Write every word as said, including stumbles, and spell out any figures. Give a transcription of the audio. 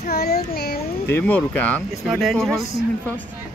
Holde den anden. Det må du gerne. Skal vi lige prøve at holde den hende først?